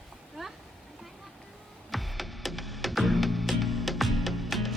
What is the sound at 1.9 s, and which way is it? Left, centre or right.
Music, centre.